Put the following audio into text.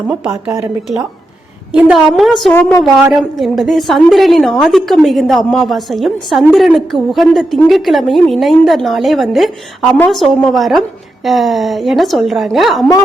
நம்ம பார்க்க ஆரம்பிக்கலாம். இந்த அம்மா சோமவாரம் என்பது சந்திரனின் ஆதிக்கம் மிகுந்த அமாவாசையும் சந்திரனுக்கு உகந்த திங்கட்கிழமையும் இணைந்த நாளே அம்மா சோமவாரம் என சொல்றாங்க.